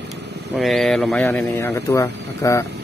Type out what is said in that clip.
Oke, lumayan ini yang kedua agak.